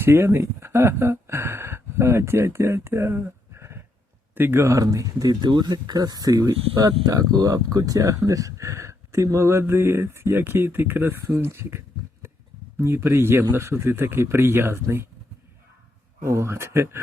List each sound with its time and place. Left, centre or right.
0.0 s speech: right
16.2 s speech: right